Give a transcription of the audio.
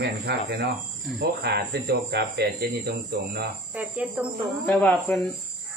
ม่นคักแท้เนาะโอ้ขาดเป็นตัวกลับ87นี่ตรงๆเนาะ 87ตรง แต่ว่าเพิ่น